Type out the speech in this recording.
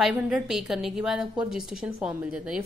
500 पे करने के बाद आपको रजिस्ट्रेशन फॉर्म मिल जाता है। ये।